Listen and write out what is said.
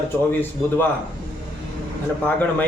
24 બુધવાર અને ફાગણ.